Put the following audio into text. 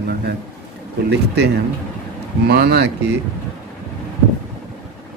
है। तो लिखते हैं हम, माना कि।